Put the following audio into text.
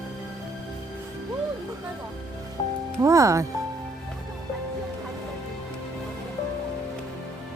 오, 이거 봐. 와.